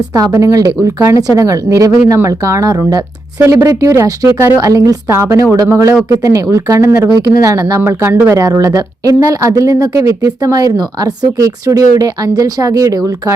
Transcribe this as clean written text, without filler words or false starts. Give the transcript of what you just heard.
സ്ഥാപനങ്ങളുടെ ഉദ്ഘാടന ചടങ്ങുകൾ നിരവധി നമ്മൾ കാണാറുണ്ട്. സെലിബ്രിറ്റിയോ രാഷ്ട്രീയക്കാരോ അല്ലെങ്കിൽ സ്ഥാപന ഉടമകളോ ഒക്കെ തന്നെ ഉദ്ഘാടനം നിർവഹിക്കുന്നതാണ് നമ്മൾ കണ്ടുവരാറുള്ളത്. എന്നാൽ അതിൽ നിന്നൊക്കെ വ്യത്യസ്തമായിരുന്നു അർസു കേക്ക് സ്റ്റുഡിയോയുടെ അഞ്ചൽ ശാഖയുടെ ഉദ്ഘാടനം.